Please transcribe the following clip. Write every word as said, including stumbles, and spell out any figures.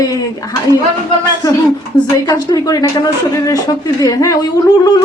যে কাজটাই করি না কেন শরীরের শক্তি দিয়ে, হ্যাঁ, ওই উলু উলু।